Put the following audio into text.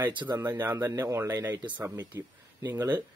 അയച്ചു തന്നാൽ ഞാൻ തന്നെ ഓൺലൈനായിട്ട് സബ്മിറ്റ് ചെയ്യും. നിങ്ങൾ